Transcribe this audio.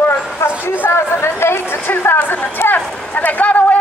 From 2008 to 2010, and they got away.